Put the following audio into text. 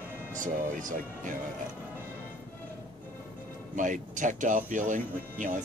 So he's like, you know, my tactile feeling, you know,